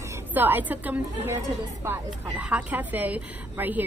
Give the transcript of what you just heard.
So I took him here to this spot. It's called Hot Cafe right here.